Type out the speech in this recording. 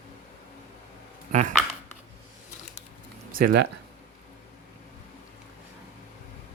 อ่ะ เสร็จแล้ว